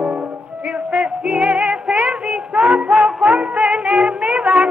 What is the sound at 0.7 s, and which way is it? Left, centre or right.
Music, right.